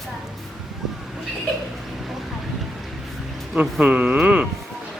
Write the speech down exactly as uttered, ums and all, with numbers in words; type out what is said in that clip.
อือหือ